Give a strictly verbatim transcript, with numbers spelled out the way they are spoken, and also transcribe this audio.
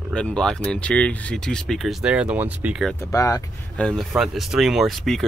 Red and black in the interior. You can see two speakers there, the one speaker at the back, and in the front there's three more speakers.